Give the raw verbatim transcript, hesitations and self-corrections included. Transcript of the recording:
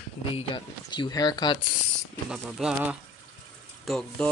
They got a few haircuts, blah blah blah. Dog dog.